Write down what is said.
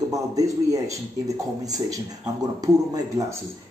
About this reaction in the comment section. I'm gonna put on my glasses.